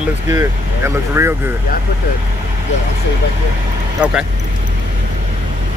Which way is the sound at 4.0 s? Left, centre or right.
Centre.